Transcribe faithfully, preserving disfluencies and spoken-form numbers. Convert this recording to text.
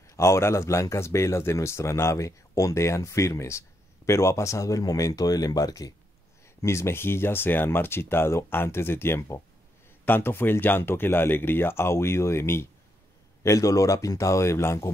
Ahora las blancas velas de nuestra nave ondean firmes, pero ha pasado el momento del embarque. Mis mejillas se han marchitado antes de tiempo. Tanto fue el llanto que la alegría ha huido de mí. El dolor ha pintado de blanco.